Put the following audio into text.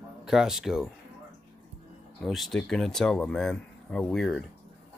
Costco. No sticker Nutella, man. How weird.